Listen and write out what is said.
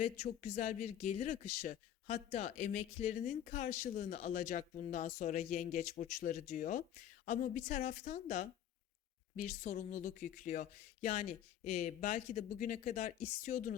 Evet, çok güzel bir gelir akışı, hatta emeklerinin karşılığını alacak bundan sonra yengeç burçları diyor. Ama bir taraftan da bir sorumluluk yüklüyor. Yani belki de bugüne kadar istiyordunuz.